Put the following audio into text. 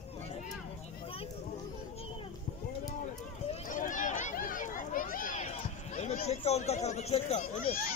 Emir çek de onu da kanata, çek de. Emir.